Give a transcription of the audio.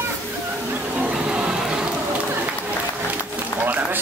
Oh, da